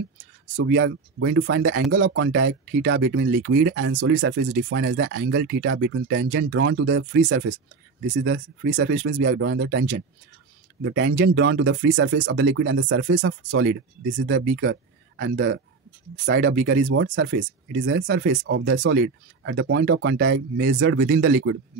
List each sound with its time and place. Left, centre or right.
0.6 s speech: right